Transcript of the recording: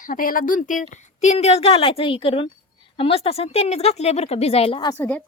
आता याला 2 ते 3 दिवस घालायचं ही करून मस्त असं. त्यांनीच घातलंय बरं का भिजायला, असू द्यात.